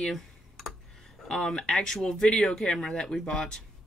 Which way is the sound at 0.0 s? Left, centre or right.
Centre.